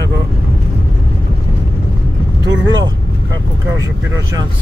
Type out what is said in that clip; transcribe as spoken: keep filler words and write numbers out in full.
Nego turlo, kako kažu Piroćanci.